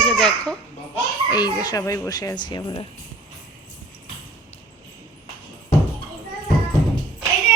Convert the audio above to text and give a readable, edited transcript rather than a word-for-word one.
যে দেখো, এই যে সবাই বসে আছি আমরা।